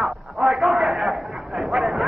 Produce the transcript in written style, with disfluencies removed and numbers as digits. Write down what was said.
All right, go get it.